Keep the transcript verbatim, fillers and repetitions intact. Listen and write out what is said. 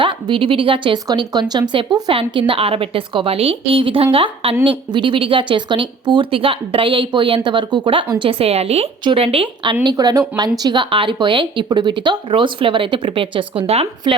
విడివిడిగా చేసుకొని కొంచెం సేపు ఫ్యాన్ కింద ఆరబెట్టేసుకోవాలి. ఈ విధంగా అన్ని విడివిడిగా చేసుకొని పూర్తిగా డ్రై అయిపోయేంత వరకు కూడా ఉంచేసేయాలి. చూడండి, అన్ని కూడాను మంచిగా ఆరిపోయాయి. ఇప్పుడు వీటితో రోజ్ ఫ్లేవర్ అయితే ప్రిపేర్ చేసుకుందాం.